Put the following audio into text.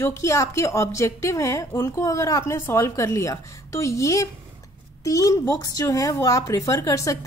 जो कि आपके ऑब्जेक्टिव हैं उनको अगर आपने सॉल्व कर लिया तो ये 3 बुक्स जो हैं वो आप रेफर कर सकते।